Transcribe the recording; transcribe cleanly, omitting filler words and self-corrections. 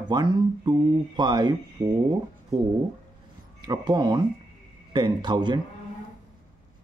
12544 upon 10,000।